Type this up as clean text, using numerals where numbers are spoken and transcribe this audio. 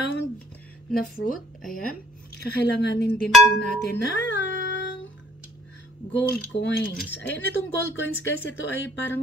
Round na fruit. Ayan. Kakailanganin din po natin ng gold coins. Ayan, itong gold coins guys, ito ay parang